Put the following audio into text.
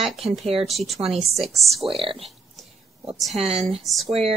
Compare to 26 squared? Well, 10 squared.